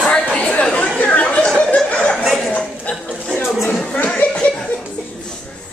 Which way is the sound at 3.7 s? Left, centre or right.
Centre.